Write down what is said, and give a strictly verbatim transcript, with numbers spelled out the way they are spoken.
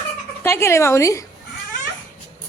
काय केलंय माऊनी?